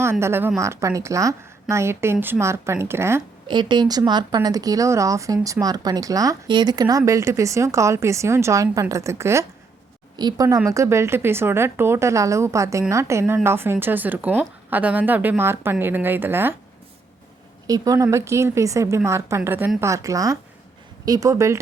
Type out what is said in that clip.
அந்த அளவு மார்க் பண்ணிக்கலாம். நான் 8 இன்ச் மார்க் பண்ணிக்கிறேன். 8 இன்ச் மார்க் பண்ணது கீழே ஒரு half inch mark பண்ணிக்கலாம். எதுக்குன்னா பெல்ட் பீஸையும் கால் பீஸையும் ஜாயின் பண்ணுறதுக்கு. இப்போ நமக்கு பெல்ட் பீஸோட டோட்டல் அளவு பார்த்திங்கன்னா 10.5 இன்ச்சஸ் இருக்கும். அதை வந்து அப்படியே மார்க் பண்ணிவிடுங்க இதில். இப்போது நம்ம கீழ் பீஸை எப்படி மார்க் பண்ணுறதுன்னு பார்க்கலாம். இப்போது பெல்ட்